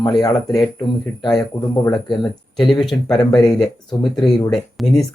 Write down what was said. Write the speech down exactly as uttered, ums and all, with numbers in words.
മലയാളത്തിലെ ഏറ്റവും ഹിറ്റായ കുടുംബവിളക്ക് എന്ന ടെലിവിഷൻ പരമ്പരയിലെ സുമിത്രയിലൂടെ മിനി.